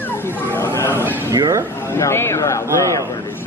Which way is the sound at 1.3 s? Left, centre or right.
Right.